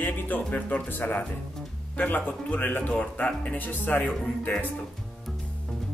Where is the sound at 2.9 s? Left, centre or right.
Centre.